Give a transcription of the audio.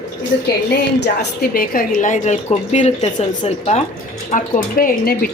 ಇದಕ್ಕೆ ಎಣ್ಣೆ ಏನು ಜಾಸ್ತಿ ಬೇಕಾಗಿಲ್ಲ, ಇದರಲ್ಲಿ ಕೊಬ್ಬಿರುತ್ತೆ ಸ್ವಲ್ಪ ಸ್ವಲ್ಪ. ಆ ಕೊಬ್ಬೆ ಎಣ್ಣೆ ಬಿಟ್ಟು.